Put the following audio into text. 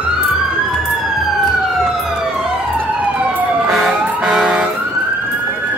(no speech)